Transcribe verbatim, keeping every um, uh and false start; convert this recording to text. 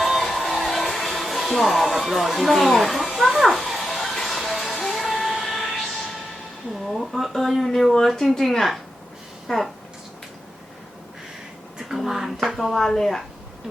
หล่อแบบหล่อหล่อ จริงๆอะ มาก โอ้เออเออ universe จริง ๆ อ่ะ แบบ จักรวาล จักรวาลเลยอ่ะ